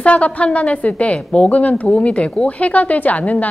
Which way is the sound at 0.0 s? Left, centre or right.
Left.